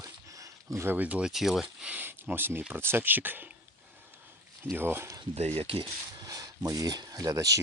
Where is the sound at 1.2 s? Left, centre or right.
Centre.